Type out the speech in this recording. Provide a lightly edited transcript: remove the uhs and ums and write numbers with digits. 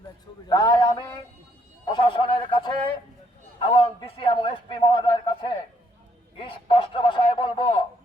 তাই আমি প্রশাসনের কাছে এবং ডিসি এবং এসপি মহোদয়ের কাছে স্পষ্ট ভাষায় বলবো,